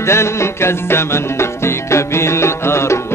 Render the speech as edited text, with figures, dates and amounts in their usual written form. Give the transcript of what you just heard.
كالزمن نفديك بالأرواح.